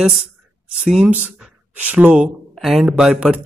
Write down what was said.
Seems slow, and by